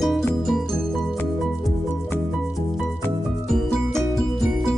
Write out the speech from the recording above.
(no speech)